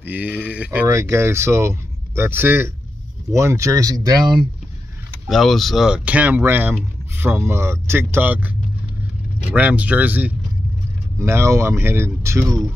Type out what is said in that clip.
Yeah. All right, guys, so that's it. One jersey down. That was Camram from TikTok, Rams jersey. Now I'm heading to